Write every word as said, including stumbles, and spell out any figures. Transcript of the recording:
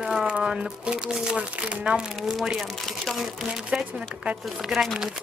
на курорты, на море. Причем это не обязательно какая-то заграница.